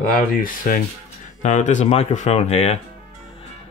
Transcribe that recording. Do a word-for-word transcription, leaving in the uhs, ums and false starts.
The louder you sing. Now there's a microphone here.